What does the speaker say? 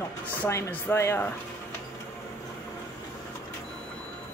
Not the same as they are.